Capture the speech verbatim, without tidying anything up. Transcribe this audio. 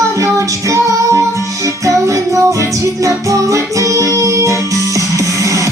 Ночка, калиновий цвіт на полотні.